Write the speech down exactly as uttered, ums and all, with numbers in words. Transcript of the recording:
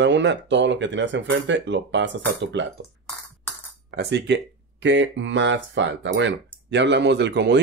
Una, todo lo que tenías enfrente lo pasas a tu plato. Así que, ¿qué más falta? Bueno, ya hablamos del comodín.